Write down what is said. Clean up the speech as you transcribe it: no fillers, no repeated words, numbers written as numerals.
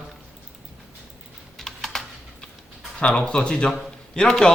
잘 없어지죠. 이렇게.